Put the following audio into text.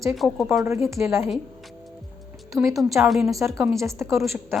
Cocoa powder घेतलेला आहे. तुम्ही तुमच्या आवडीनुसार कमी जास्त करू शकता.